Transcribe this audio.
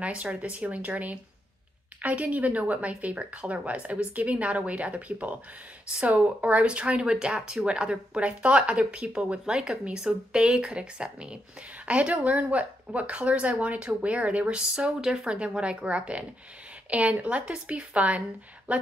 I started this healing journey, I didn't even know what my favorite color was. I was giving that away to other people. So, or I was trying to adapt to what I thought other people would like of me so they could accept me. I had to learn what colors I wanted to wear. They were so different than what I grew up in. And let this be fun. Let